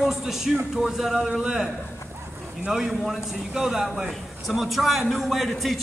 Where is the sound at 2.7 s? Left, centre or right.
Centre.